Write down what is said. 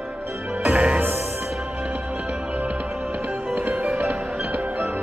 S.